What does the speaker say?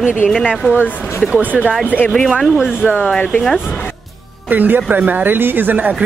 The Indian Air Force, the Coastal Guards, everyone who's helping us. India primarily is an